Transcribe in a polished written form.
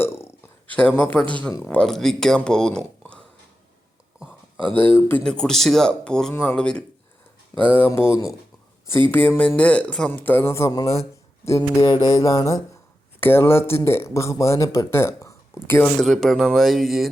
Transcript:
ക്ഷേമ പെൻഷൻ വർദ്ധിക്കാൻ പോകുന്നു. അത് പിന്നെ കുടിശ്ശിക പൂർണ്ണ അളവിൽ നൽകാൻ പോകുന്നു. CPMന്റെ സംസ്ഥാന സമ്മേളനത്തിന്റെ ഇടയിലാണ് കേരളത്തിന്റെ ബഹുമാനപ്പെട്ട മുഖ്യമന്ത്രി പിണറായി വിജയൻ.